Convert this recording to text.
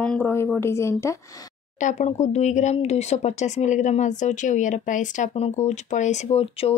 ରହିବ ଡିଜାଇନଟା। ଏଟା ଆପଣଙ୍କୁ 2 ଗ୍ରାମ 250 ମିଲିଗ୍ରାମ ଆସିଯାଉଛି ଆଉ ୟାର ପ୍ରାଇସ୍ଟା ଆପଣଙ୍କୁ ପଳେଇ ଆସିବ।